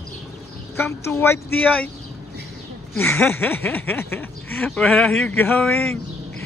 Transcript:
Come to White DI. Where are you going?